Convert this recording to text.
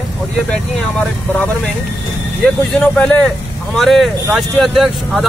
और ये बैठी हैं हमारे बराबर में ही। ये कुछ दिनों पहले हमारे राष्ट्रीय अध्यक्ष।